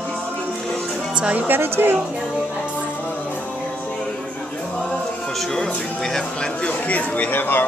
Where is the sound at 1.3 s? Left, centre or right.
Right.